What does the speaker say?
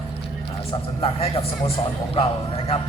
สนับสนุนหลักให้กับสโมสรของเรานะครับ